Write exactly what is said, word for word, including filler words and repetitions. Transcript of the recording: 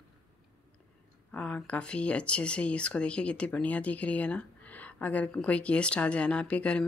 काफ़ी अच्छे से इसको देखिए कितनी बढ़िया दिख रही है ना। अगर कोई गेस्ट आ जाए ना आपके घर में।